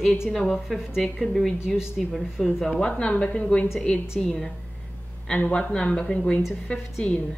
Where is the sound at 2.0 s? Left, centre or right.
Centre.